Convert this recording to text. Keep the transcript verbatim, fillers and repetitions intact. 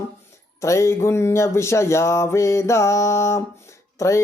త్రైగుణ్య విషయా వేదా. త్రై.